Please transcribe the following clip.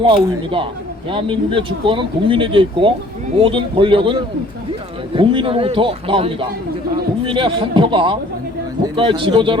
공화국입니다. 대한민국의 주권은 국민에게 있고 모든 권력은 국민으로부터 나옵니다. 국민의 한 표가 국가의 지도자를